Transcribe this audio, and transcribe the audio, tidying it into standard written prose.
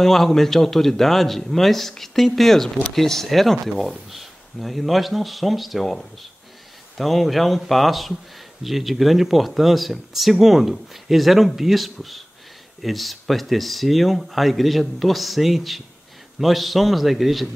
É um argumento de autoridade, mas que tem peso, porque eles eram teólogos, né? E nós não somos teólogos. Então, já é um passo de grande importância. Segundo, eles eram bispos, eles pertenciam à igreja docente. Nós somos da igreja.